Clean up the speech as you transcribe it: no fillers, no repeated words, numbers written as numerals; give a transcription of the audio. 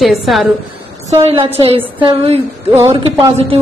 చేశారు. సో ఇలా చేస్తే ఎవరికి పాజిటివ్.